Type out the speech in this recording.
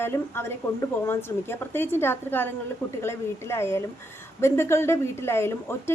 അവരെ കൊണ്ടുപോകാൻ ശ്രമിക്കുക. പ്രത്യേകിച്ചും രാത്രികാലങ്ങളിൽ കുട്ടികളെ വീട്ടിലായാലും ബന്ധുക്കളുടെ വീട്ടിലായാലും ഒറ്റ.